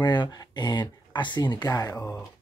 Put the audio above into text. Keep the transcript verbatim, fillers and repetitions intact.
And I seen a guy, uh,